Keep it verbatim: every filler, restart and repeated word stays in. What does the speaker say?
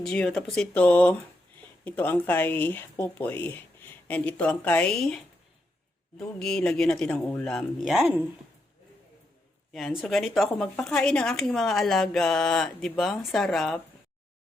Gio. Tapos ito, ito ang kay Pupoy. And ito ang kay Dugi. Lagyan natin ng ulam. Yan. Yan. So, ganito ako magpakain ng aking mga alaga. 'Di ba? Sarap.